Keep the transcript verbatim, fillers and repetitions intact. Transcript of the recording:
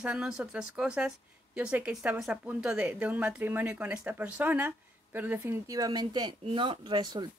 Otras cosas. Yo sé que estabas a punto de, de un matrimonio con esta persona, pero definitivamente no resultó.